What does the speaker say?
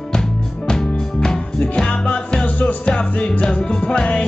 The cowboy feels so stuffed he doesn't complain.